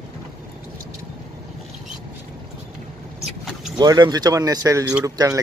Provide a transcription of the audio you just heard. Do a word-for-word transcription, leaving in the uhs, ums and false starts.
Golden Fisherman S L YouTube channel.